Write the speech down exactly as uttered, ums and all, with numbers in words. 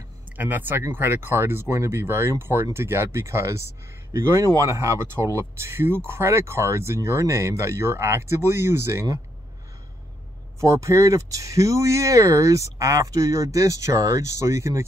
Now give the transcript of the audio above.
And that second credit card is going to be very important to get because you're going to want to have a total of two credit cards in your name that you're actively using for a period of two years after your discharge, so you can